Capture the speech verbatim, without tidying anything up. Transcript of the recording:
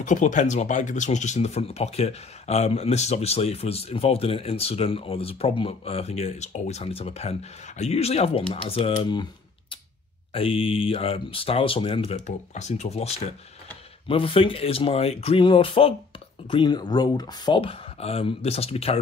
A couple of pens in my bag. This one's just in the front of the pocket. Um, and this is obviously if I was involved in an incident or there's a problem, uh, I think it's always handy to have a pen. I usually have one that has um, a um, stylus on the end of it, but I seem to have lost it. My other thing is my Green Road fob. Green Road fob. Um, this has to be carried.